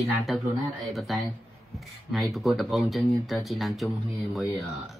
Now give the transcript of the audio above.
ឡានទៅខ្លួនឯងអីប៉ុន្តែថ្ងៃប្រកួតដំបូងអញ្ចឹងយើងត្រូវជិះឡានជុំគ្នាជាមួយ។